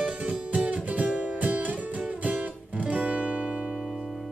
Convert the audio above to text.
(no speech)